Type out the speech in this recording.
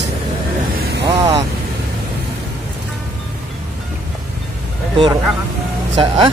Wah. Tur.